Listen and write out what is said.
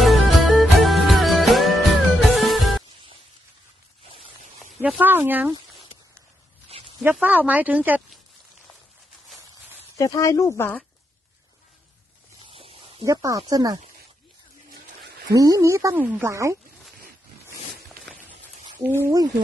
อย่าฟ้าวหยัง อย่าฟ้าวหมายถึงจะถ่ายรูปหวา อย่าปาดซะนะ มีตั้งหลาย อุ้ย หั